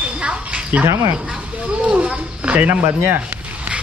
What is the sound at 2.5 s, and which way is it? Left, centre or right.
Speech, right.